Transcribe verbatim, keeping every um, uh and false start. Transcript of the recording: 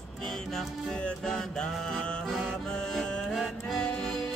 Die Nacht für den Damen.